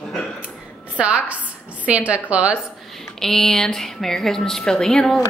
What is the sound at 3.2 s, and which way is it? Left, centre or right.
A woman's voice, centre.